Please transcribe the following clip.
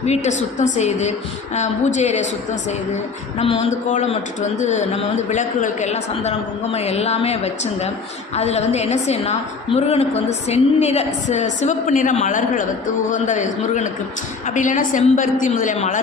வீட்டை சுத்தம் செய்து, பூஜை அறையை சுத்தம் செய்து, நம்ம வந்து கோலம் இட்டுட்டு வந்து நம்ம வந்து விளக்குகளுக்கு எல்லாம் சந்தனம் குங்குமம் எல்லாமே வச்சுங்க. அதில் வந்து என்ன செய்யணும்னா, முருகனுக்கு வந்து செந்நிற சிவப்பு நிற மலர்களை வந்து உகந்த முருகனுக்கு, அப்படி இல்லைன்னா செம்பருத்தி முதலிய மலர்.